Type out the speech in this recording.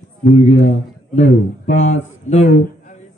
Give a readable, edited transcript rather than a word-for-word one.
मुलगिया 9 5 9.